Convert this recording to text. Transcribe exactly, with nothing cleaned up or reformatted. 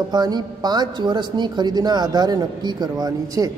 નફાની પાંચ વર્ષની ખરીદના આધારે નક્કી કરવાની છે.